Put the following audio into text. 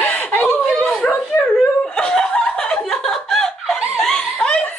I think you broke your roof. I'm